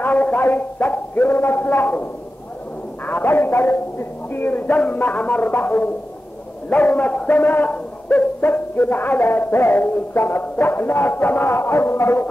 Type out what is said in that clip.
وخايف سكر مسلحة، عبيدر التسكير جمع مربحة، لو ما السماء تسكر على ثاني سما فتحنا سماء الله.